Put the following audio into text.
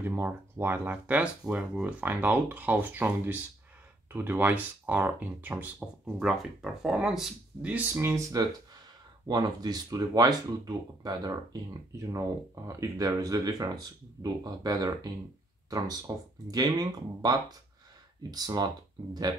3DMark Wildlife test, where we will find out how strong these two devices are in terms of graphic performance. This means that one of these two devices will do better in, you know, if there is a difference, do better in terms of gaming, but it's not that